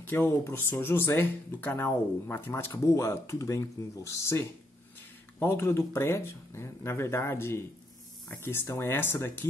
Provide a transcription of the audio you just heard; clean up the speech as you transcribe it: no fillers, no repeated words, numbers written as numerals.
Aqui é o professor José, do canal Matemática Boa, tudo bem com você? Qual a altura do prédio? Né? Na verdade, a questão é essa daqui.